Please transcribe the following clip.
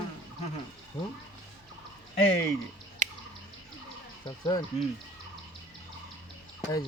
হুম। এই যে। চলছেন। হুম। এই।